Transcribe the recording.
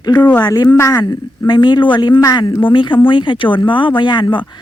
รั้วริมบ้าน ไม่มีรั้วริมบ้านบ่มีขโมยขโจรบ่บ่ย่านบ่